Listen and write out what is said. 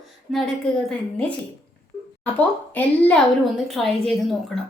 നടക്കുക തന്നെ ചെയ്യും. അപ്പോൾ എല്ലാവരും ഒന്ന് ട്രൈ ചെയ്ത് നോക്കണം.